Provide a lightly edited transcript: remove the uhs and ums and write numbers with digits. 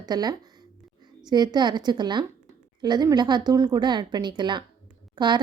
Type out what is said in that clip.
சேர்த்து அரைச்சிக்கலாம். அல்லது மிளகாத்தூள் கூட ஆட் பண்ணிக்கலாம். காரம்.